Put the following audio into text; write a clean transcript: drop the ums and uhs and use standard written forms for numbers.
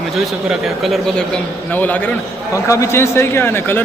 તમે જોઈ શકો કે કલર બધો એકદમ નવો લાગે ને, પંખા બી ચેન્જ થઈ ગયા અને કલર.